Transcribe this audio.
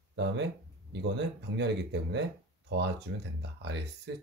그 다음에 이거는 병렬이기 때문에 더해주면 된다. RS.